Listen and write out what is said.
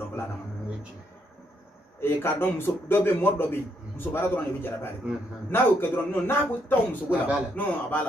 Dɔn adama. K'a dɔn muso dɔ bɛ yen, mɔri dɔ bɛ yen, muso baara dɔrɔn de bɛ jarabi ale. N'a y'o kɛ dɔrɔn, non, n'a ko taa o musoko la, non, a b'a la.